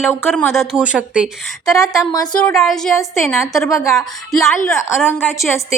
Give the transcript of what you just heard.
लवकर मदत होऊ शकते. तर आता मसूर डाळ जी असते ना, तर बघा लाल रंगाची असते.